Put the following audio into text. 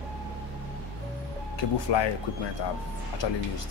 Cablefly equipment I've actually used.